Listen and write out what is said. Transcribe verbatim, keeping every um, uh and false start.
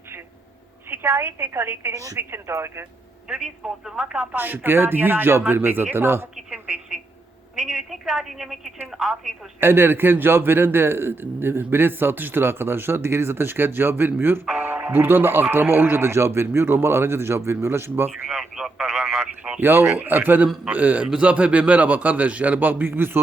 Üçü. Şikayet ve talepleriniz için dördü. Döviz bozdurma kampanyasından Şikayet hiç cevap vermez yararlanmak ve bilet zaten ha. almak için beşi. Menüyü tekrar dinlemek için altıyı tuşlayın. En erken cevap veren de e, bilet satıştır arkadaşlar. Diğeri zaten şikayet cevap vermiyor. Buradan da aktarma olunca da cevap vermiyor. Normal arayınca da cevap vermiyorlar. Şimdi bak. İyi günler Muzaffer, ben Mersin Ya efendim e, Muzaffer Bey merhaba kardeş. Yani bak büyük bir sorun.